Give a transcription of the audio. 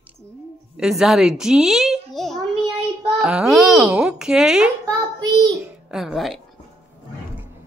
Is that a D? Yeah. Mommy, I puppy. Oh, okay. I puppy. All right.